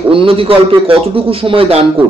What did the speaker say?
উন্নতিকল্পে কতটুকু সময় দান করবে?